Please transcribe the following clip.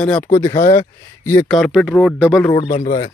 मैंने आपको दिखाया, ये carpet road double road बन रहा है।